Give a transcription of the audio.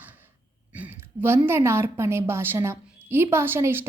ವಂದನಾರ್ಪಣೆ ಭಾಷಣ. ಈ ಭಾಷಣ ಇಷ್ಟ.